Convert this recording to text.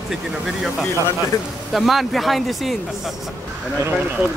Taking a video of me in London. The man behind the scenes. And I kind of told